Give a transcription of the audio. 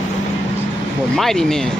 Were mighty men.